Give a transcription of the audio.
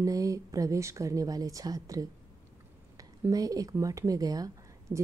नए प्रवेश करने वाले छात्र। मैं एक मठ में गया।